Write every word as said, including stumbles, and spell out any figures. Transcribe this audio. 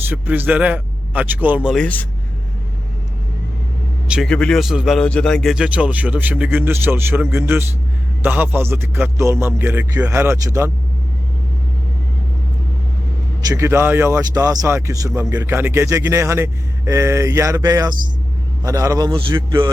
Sürprizlere açık olmalıyız. Çünkü biliyorsunuz ben önceden gece çalışıyordum. Şimdi gündüz çalışıyorum. Gündüz daha fazla dikkatli olmam gerekiyor her açıdan. Çünkü daha yavaş, daha sakin sürmem gerekiyor. Hani gece yine hani e, yer beyaz. Hani arabamız yüklü.